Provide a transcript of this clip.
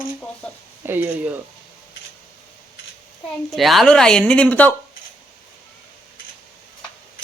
కోసం. అయ్యయ్యో. Thank you. చాలు రా, ఎన్ని దింపుతావు?